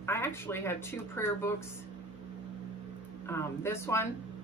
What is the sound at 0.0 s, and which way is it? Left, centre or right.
A woman's voice, centre.